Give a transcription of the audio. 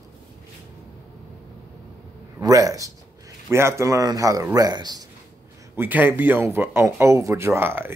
Rest. We have to learn how to rest. We can't be on overdrive.